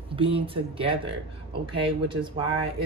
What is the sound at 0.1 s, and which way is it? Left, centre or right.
Speech, centre.